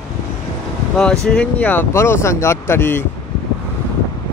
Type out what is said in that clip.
まあ、周辺にはバローさんがあったり、